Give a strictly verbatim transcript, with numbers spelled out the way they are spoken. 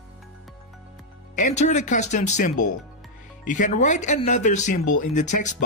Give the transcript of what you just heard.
Enter the custom symbol. You can write another symbol in the text box.